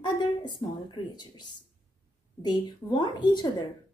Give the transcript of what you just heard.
other small creatures. They warn each other.